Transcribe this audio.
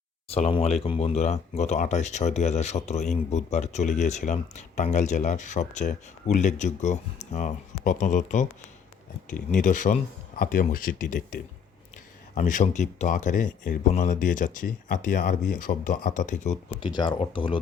আসসালামু আলাইকুম বন্ধুরা, গত 28/6/2017 বুধবার চলে গিয়েছিলাম টাঙ্গাইল জেলার সবচেয়ে উল্লেখযোগ্য প্রত্নতত্ত্ব একটি নিদর্শন আতিয়া মসজিদটি দেখতে। আমি সংক্ষিপ্ত আকারে এর বর্ণনা দিয়ে যাচ্ছি। আতিয়া আরবি শব্দ আতা থেকে উৎপত্তি, যার অর্থ হলো।